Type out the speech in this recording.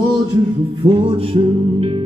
Soldiers of fortune.